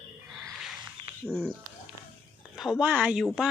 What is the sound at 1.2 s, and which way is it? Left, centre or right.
Speech, centre.